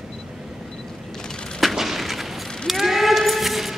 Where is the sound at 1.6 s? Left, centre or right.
Centre.